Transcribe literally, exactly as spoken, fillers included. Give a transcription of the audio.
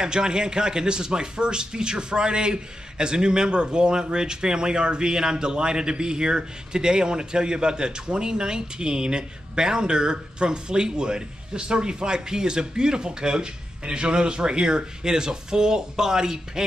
I'm John Hancock, and this is my first Feature Friday as a new member of Walnut Ridge Family R V, and I'm delighted to be here. Today, I want to tell you about the twenty nineteen Bounder from Fleetwood. This thirty-five P is a beautiful coach, and as you'll notice right here, it is a full body panel.